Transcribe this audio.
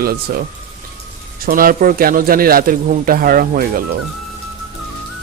ফেলেছ। শোনার পর কেন জানি রাতের ঘুমটা হারাম হয়ে গেল।